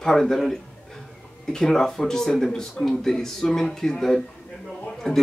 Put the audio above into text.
Parents that cannot afford to send them to school. There is so many kids that they